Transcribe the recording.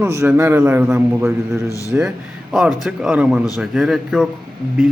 Ya nerelerden bulabiliriz diye, artık aramanıza gerek yok.